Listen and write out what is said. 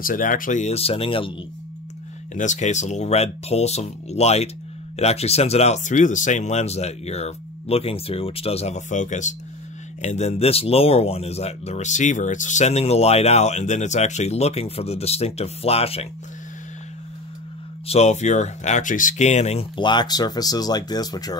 It actually is sending a, in this case, a little red pulse of light. It actually sends it out through the same lens that you're looking through, which does have a focus. And then this lower one is at the receiver. It's sending the light out, and then it's actually looking for the distinctive flashing. So if you're actually scanning black surfaces like this, which are